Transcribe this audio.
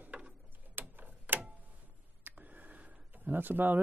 And that's about